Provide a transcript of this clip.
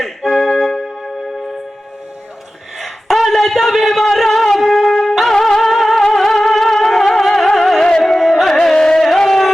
அழைத்த விவரம்.